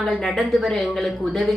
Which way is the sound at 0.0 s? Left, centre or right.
Centre.